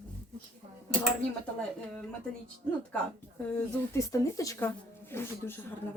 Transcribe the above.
Гарні металічні, ну така золотиста ниточка. Дуже-дуже гарно.